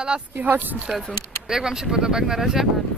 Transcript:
Laski, chodźcie tu. Jak wam się podoba jak na razie?